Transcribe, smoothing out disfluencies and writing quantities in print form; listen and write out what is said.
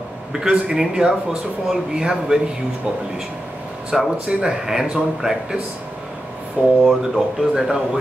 Because in India, first of all, we have a very huge population. So I would say the hands-on practice for the doctors that are over